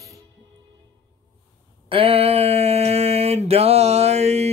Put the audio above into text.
And I